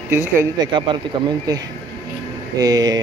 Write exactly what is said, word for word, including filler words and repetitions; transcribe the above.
Tienes que venirte acá prácticamente eh,